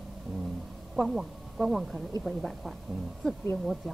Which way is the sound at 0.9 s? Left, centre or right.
Centre.